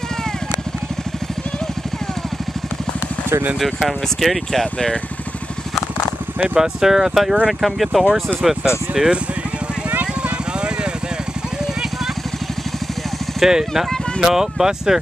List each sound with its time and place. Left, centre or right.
3.8 s speech: centre
6.5 s speech: centre
9.8 s vehicle: right
13.4 s speech: centre